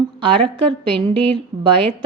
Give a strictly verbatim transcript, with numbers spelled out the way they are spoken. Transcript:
அரக்கர் பெண்டிர் பயத்தால்.